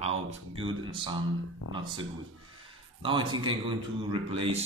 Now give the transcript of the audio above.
out good and some not so good. Now I think I'm going to replace.